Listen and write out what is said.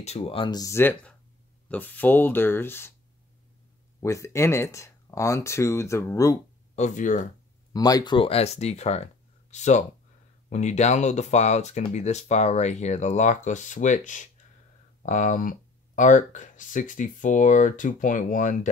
To unzip the folders within it onto the root of your micro SD card. So when you download the file, it's going to be this file right here, the Lakka Switch ARC 64 2.1